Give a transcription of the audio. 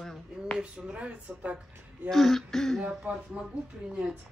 И мне все нравится так. Я леопард могу принять.